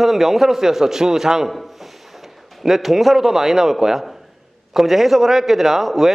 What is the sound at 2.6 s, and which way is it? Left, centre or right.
A man's voice, centre.